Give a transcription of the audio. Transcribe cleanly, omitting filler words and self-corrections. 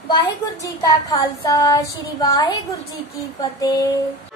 वाहेगुरु जी का खालसा, श्री वाहेगुरु जी की फतेह।